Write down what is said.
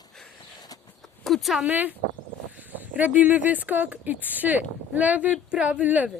Kucamy. Robimy wyskok i trzy. Lewy, prawy, lewy.